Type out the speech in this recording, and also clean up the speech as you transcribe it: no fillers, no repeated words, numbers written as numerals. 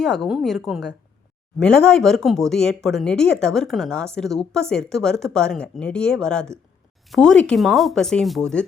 ருசியாகவும் இருக்குங்க. மிளகாய் வறுக்கும் போது ஏற்படும் நெடியை தவிர்க்கணும்னா சிறிது உப்பை சேர்த்து வறுத்து பாருங்க, நெடியே வராது. பூரிக்கு மாவு பிசையும் போது